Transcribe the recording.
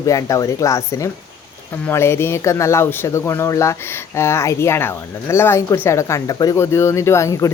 രൂപയാണ് കേട്ടോ ഒരു ഗ്ലാസ്സിന്. മുളയരിയൊക്കെ നല്ല ഔഷധ ഗുണമുള്ള അരിയാണ്. അതുകൊണ്ട് നല്ല വാങ്ങിക്കുടിച്ച അവിടെ കണ്ടപ്പോൾ ഒരു കൊതി തോന്നിയിട്ട് വാങ്ങി.